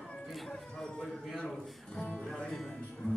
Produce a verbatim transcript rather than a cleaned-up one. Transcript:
You can't hardly play the piano without anything. So.